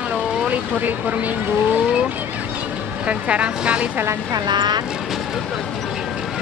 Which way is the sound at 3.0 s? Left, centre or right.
Centre.